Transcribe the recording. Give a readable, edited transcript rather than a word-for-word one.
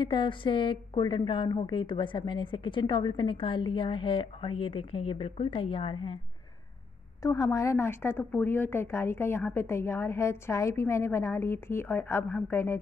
तरफ से golden brown हो गई तो बस अब मैंने इसे किचन टॉवल पे निकाल लिया है और ये देखें ये बिल्कुल तैयार हैं। तो हमारा नाश्ता तो पूरी और तरकारी का यहाँ पे तैयार है। चाय भी मैंने बना ली थी और अब हम करने।